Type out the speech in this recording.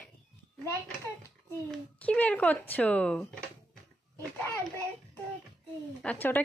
কি বের করছো? আচ্ছা, ওটা।